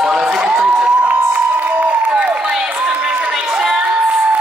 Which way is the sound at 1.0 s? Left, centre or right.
Right.